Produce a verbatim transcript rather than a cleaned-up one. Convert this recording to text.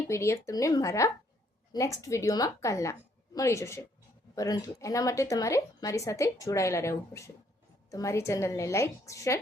PDF તમને મારા next વિડીયોમાં કાલના મળી જશે, પરંતુ એના માટે તમારે મારી સાથે જોડાયેલા રહેવું પડશે. તો મારી ચેનલને લાઇક, શેર.